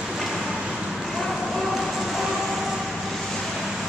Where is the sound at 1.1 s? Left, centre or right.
Centre.